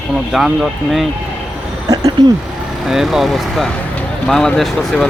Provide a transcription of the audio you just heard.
কোনো যানজট নেই। এই হলো অবস্থা বাংলাদেশ সচিবালয়।